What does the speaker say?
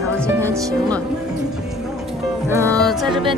然后今天晴了，在这边。